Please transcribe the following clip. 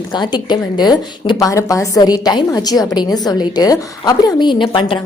கார்த்திக்கிட்ட வந்து இங்க பாருப்பா, சரி டைம் ஆச்சு அப்படின்னு சொல்லிட்டு அபிராமி என்ன பண்றாங்க?